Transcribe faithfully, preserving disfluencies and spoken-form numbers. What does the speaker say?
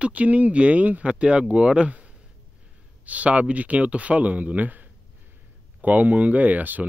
Que ninguém até agora sabe de quem eu tô falando, né? Qual manga é essa?